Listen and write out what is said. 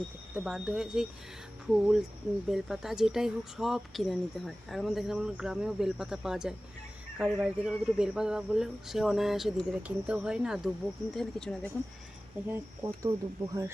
তো বাধ্য হয়ে সেই ফুল বেলপাতা যেটাই হোক সব কিনে নিতে হয়। আর আমাদের এখানে গ্রামেও বেলপাতা পাওয়া যায়, কারোর বাড়িতে গেলে দুটো বেলপাতা বললেও সে অনায়াসে দিয়ে দেবে, কিনতেও হয় না, দুব্বো কিনতে হয় না, কিছু না। দেখুন এখানে কত দুব্বো ঘাস।